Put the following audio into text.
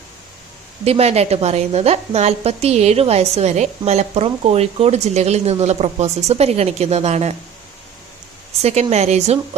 ഡിമാൻഡായിട്ട് പറയുന്നത് 47 വയസ്സ് വരെ മലപ്പുറം, കോഴിക്കോട് ജില്ലകളിൽ നിന്നുള്ള പ്രപ്പോസൽസ് പരിഗണിക്കുന്നതാണ്. സെക്കൻഡ് മാരേജും.